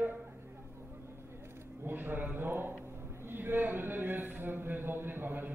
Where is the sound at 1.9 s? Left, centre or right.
Right.